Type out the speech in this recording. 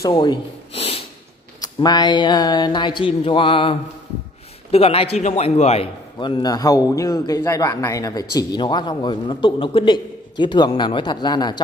Sôi mai live stream cho, tức là live stream cho mọi người. Còn hầu như cái giai đoạn này là phải chỉ nó xong rồi nó tự nó quyết định, chứ thường là nói thật ra là.